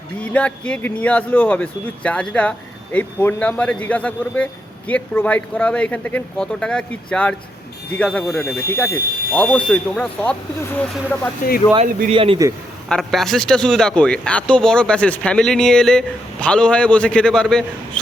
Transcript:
বিনা cake নিয়ে আসলেও হবে, শুধু চার্জটা এই ফোন নাম্বারে জিজ্ঞাসা করবে, কেক প্রোভাইড করা হবে এখান থেকে, কত টাকা কি চার্জ জিজ্ঞাসা করে নেবে, ঠিক আছে? অবশ্যই তোমরা সব কিছু সুযোগ সুবিধা পাচ্ছ এই রয়্যাল বিরিয়ানিতে। আর প্যাসেজটা শুধু দেখো, এত বড় প্যাসেজ, ফ্যামিলি নিয়ে এলে ভালোভাবে বসে খেতে পারবে।